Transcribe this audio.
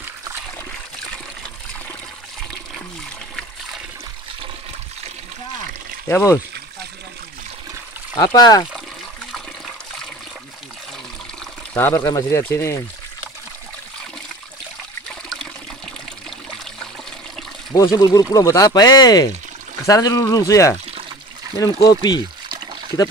Ya, Bos. Apa? Sabar, kami masih lihat sini. Bos, ini buru-buru pulang buat apa, eh? Ke sana dulu, duduk su ya. Minum kopi. Kita